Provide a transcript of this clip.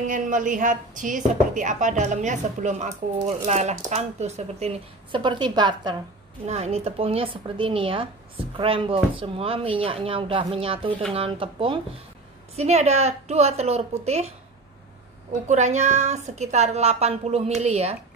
Ingin melihat cheese seperti apa dalamnya sebelum aku lelehkan tuh seperti ini, seperti butter. Nah, ini tepungnya seperti ini ya, scramble semua, minyaknya udah menyatu dengan tepung. Sini ada 2 telur putih, ukurannya sekitar 80 ml ya.